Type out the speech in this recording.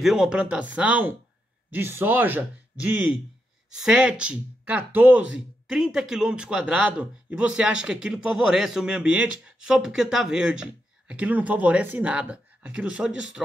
Vê uma plantação de soja de 7, 14, 30 quilômetros quadrados e você acha que aquilo favorece o meio ambiente só porque está verde. Aquilo não favorece nada, aquilo só destrói.